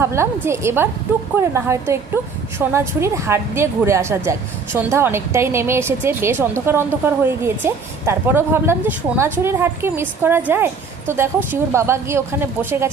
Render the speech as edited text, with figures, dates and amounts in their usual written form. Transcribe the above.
ভাবলাম যে এবার টুক করে না হয়তো একটু সোনাঝুরির হাট দিয়ে ঘুরে আসা যাক। সন্ধ্যা অনেকটাই নেমে এসেছে, বেশ অন্ধকার অন্ধকার হয়ে গিয়েছে। তারপরেও ভাবলাম যে সোনাঝুরির হাটকে মিস করা যায়। তো দেখো শিহুর বাবা গিয়ে ওখানে বসে গেছে।